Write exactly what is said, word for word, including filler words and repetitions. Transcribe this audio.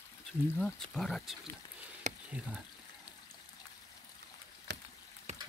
저희가 바라집니다. 저희가.